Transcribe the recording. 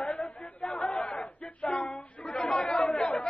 Let's get down. Get down.